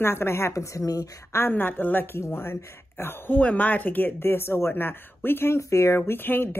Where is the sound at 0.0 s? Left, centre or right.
Left.